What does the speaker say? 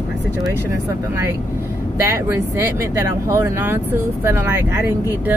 My situation or something, like that resentment that I'm holding on to, feeling like I didn't get